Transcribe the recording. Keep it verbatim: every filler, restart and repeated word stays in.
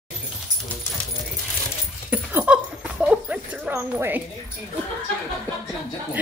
Oh, oh, went the wrong way.